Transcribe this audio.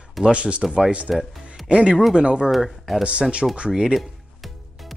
Luscious device that Andy Rubin over at Essential created.